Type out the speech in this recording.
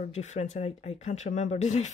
Difference, and I can't remember, did I